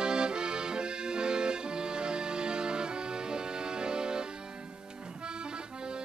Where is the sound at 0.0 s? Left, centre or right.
Right.